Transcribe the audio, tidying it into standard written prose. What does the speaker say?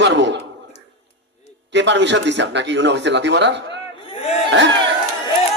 মারবো। কে পারমিশন দিছে আপনাকে ইউনো অফিসে লাথি মারার? হ্যাঁ?